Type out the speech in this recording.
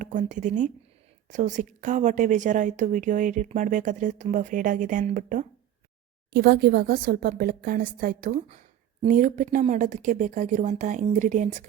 ಮಾಡ್ಕೊತಿದ್ದೀನಿ. So ಸಿಕ್ಕಾಪಟ್ಟೆ ಬೇಜಾರಾಯಿತು video edit ಮಾಡಬೇಕಾದ್ರೆ ತುಂಬ ಫೇಡಾಗಿದೆ ಅಂದ್ಬಿಟ್ಟು. ಇವಾಗ ಸ್ವಲ್ಪ ಬೆಳಕು ಕಾಣಿಸ್ತಾ ಇತ್ತು. ನೀರುಪ್ಪಿಟ್ಟನ್ನ ಮಾಡೋದಕ್ಕೆ ಬೇಕಾಗಿರುವಂಥ ಇಂಗ್ರೀಡಿಯೆಂಟ್ಸ್.